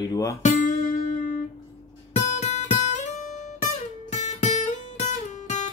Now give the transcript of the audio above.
Dua.